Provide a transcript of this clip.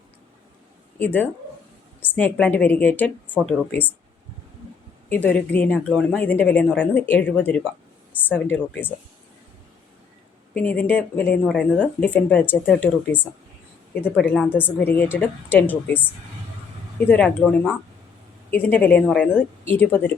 ഇത് snake plant variegated 40 rupees. ഇതൊരു green aglaonema. ഇതിന്റെ വിലയെന്ന് പറയുന്നത് 70 രൂപ, 70 റുപ്പീസ്. പിന്നെ ഇതിന്റെ വിലയെന്ന് പറയുന്നത് ഡിഫൻ പാച്ച് 30 റുപ്പീസ്. ഇത് പെഡിലാന്തസ് വെരിഗേറ്റഡ് 10 റുപ്പീസ്. ഇതൊരു അഗ്ലോണിമ. ഇതിന്റെ വിലയെന്ന് പറയുന്നത് 20 രൂപ.